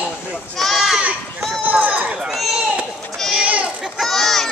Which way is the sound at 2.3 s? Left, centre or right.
Centre.